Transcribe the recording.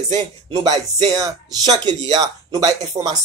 Zen, nou bay zen an jan ke l ye a, nou bay enfòmasyon.